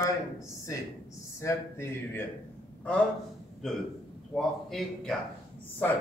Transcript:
5, 6, 7 et 8. 1, 2, 3 et 4, 5.